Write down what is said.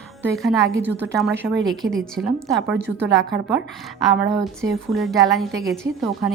তো এখানে আগে জুতোটা আমরা সবাই রেখে দিচ্ছিলাম, তারপর জুতো রাখার পর আমরা হচ্ছে ফুলের ডালা নিতে গেছি। তো ওখানে।